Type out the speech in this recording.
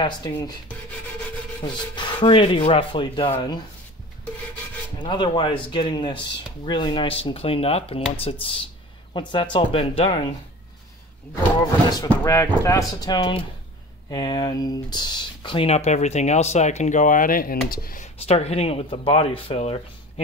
Casting is pretty roughly done, and otherwise getting this really nice and cleaned up. And once that's all been done, go over this with a rag with acetone and clean up everything else that I can go at it and start hitting it with the body filler.